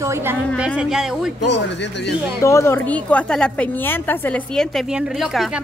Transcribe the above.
Y las especias ya de último. Todo se le siente bien rico. Todo rico, hasta la pimienta se le siente bien rica.